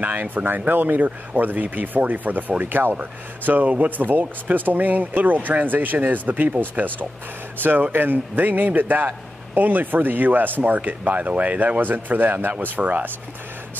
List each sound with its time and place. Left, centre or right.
0.0 s speech: right